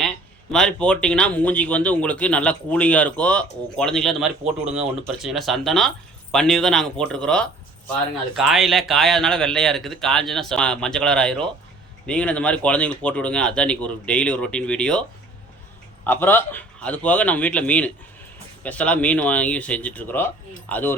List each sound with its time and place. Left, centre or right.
0.5 s speech: centre
16.0 s speech: centre